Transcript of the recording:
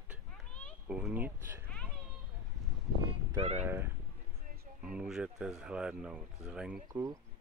Uvnitř, některé můžete zhlédnout zvenku.